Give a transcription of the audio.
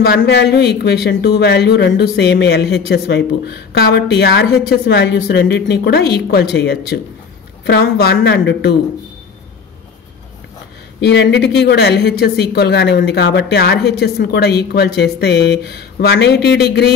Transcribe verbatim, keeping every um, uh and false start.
One value equation two value రెండు same LHS వైపు కాబట్టి ఆర్హెచ్ఎస్ వాల్యూస్ రెండింటిని కూడా ఈక్వల్ చేయొచ్చు. From one and two ఈ రెండిటికి కూడా ఎల్హెచ్ఎస్ ఈక్వల్గానే ఉంది కాబట్టి ఆర్హెచ్ఎస్ని కూడా ఈక్వల్ చేస్తే one eighty degree.